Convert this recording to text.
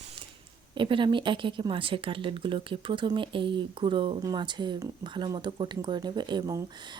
এবার আমি একে একে মাছের কাটলেটগুলোকে প্রথমে এই গুঁড়ো মাছে ভালো মতো কোটিং করে নেব এবং